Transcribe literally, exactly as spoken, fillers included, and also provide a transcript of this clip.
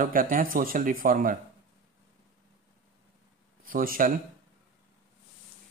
कहते हैं social reformer, social.